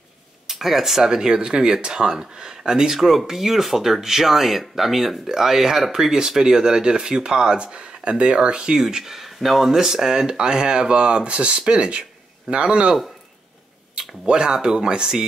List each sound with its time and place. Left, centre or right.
0.5 s speech: centre; by 8.8 s right
8.8 s speech: centre; by 12.9 s right
13.9 s speech: right